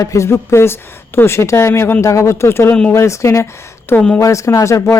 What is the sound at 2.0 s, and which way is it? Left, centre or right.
Speech, left.